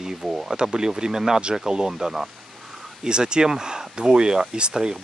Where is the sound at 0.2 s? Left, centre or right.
Centre.